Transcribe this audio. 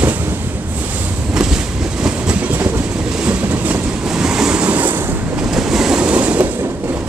(no speech)